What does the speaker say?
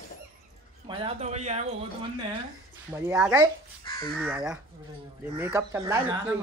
मजा तो वही आएगा, वो तो बंदे हैं। मजे आ गए, कोई नहीं आया। ये मेकअप चल रहा है।